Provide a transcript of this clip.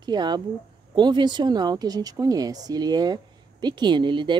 Quiabo convencional que a gente conhece. Ele é pequeno, ele deve